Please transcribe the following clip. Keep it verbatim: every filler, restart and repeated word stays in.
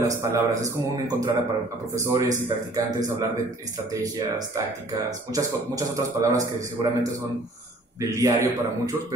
Las palabras. Es común encontrar a, a profesores y practicantes hablar de estrategias, tácticas, muchas, muchas otras palabras que seguramente son del diario para muchos.